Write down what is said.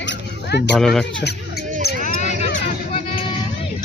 খুব ভালো লাগছে।